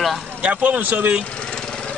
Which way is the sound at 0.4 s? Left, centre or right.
Right.